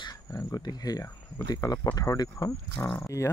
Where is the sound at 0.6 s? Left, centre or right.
Left.